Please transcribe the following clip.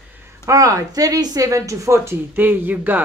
Alright, 37 to 40. There you go.